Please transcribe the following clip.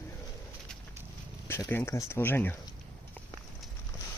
Przepiękne stworzenie.